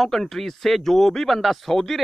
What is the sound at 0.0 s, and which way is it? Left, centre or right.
Speech, centre.